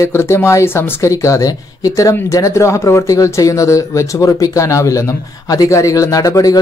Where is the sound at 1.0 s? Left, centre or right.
Left.